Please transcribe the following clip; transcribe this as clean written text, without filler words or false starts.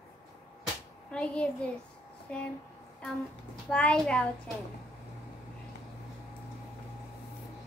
I give this 5 out of 10.